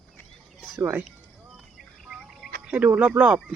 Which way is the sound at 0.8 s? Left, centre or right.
Right.